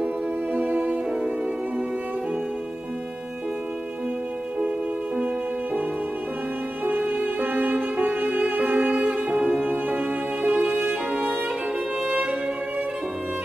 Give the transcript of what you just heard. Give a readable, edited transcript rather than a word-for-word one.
(no speech)